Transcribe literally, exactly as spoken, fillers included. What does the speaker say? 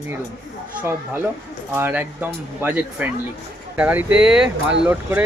Room সব ভালো আর একদম বাজেট ফ্রেন্ডলি। গাড়িতে মাল লোড করে।